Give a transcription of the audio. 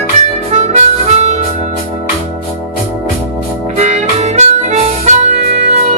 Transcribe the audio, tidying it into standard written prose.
(no speech)